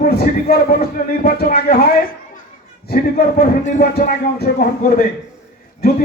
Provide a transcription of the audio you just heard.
City কর্পোরেশনের নির্বাচন আগে হয়, সিটি কর্পোরেশন নির্বাচন আগে অংশগ্রহণ করবে। যদি।